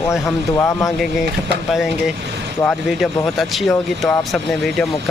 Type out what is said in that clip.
हम दुआ मांगेंगे, ख़त्म पढ़ेंगे। तो आज वीडियो बहुत अच्छी होगी, तो आप सब ने वीडियो।